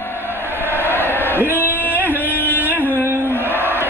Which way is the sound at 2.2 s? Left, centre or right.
Left.